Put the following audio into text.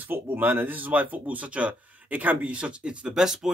Football, man, and this is why football is such a, it can be such, it's the best sport.